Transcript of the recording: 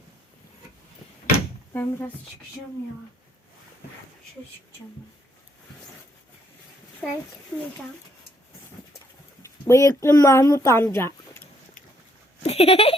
Ben biraz çıkacağım ya. Şöyle çıkacağım ben. Ben çıkmayacağım. Bıyıklı Mahmut amca.